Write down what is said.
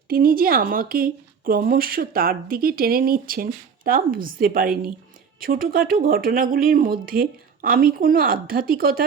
তিনি যে আমাকে ক্রমশ তার দিকে টেনে নিচ্ছেন তা বুঝতে পারিনি। ছোটোখাটো ঘটনাগুলির মধ্যে আমি কোনো আধ্যাত্মিকতা।